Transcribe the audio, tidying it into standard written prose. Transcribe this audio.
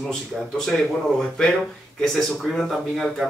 Música. Entonces, bueno, los espero que se suscriban también al canal.